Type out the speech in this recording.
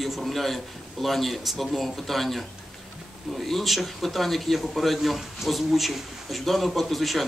Оформляє в плані складного питання, ну, і інших питань, які я попередньо озвучив. Значить, в даному випадку, звичайно,